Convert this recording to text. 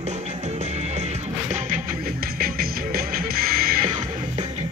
(no speech)